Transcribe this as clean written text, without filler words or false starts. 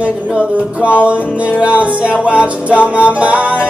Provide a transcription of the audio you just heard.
Make another call, and there I sat watching on my mind.